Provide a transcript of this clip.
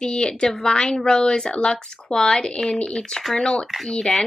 The Divine Rose Luxe Quad in Eternal Eden.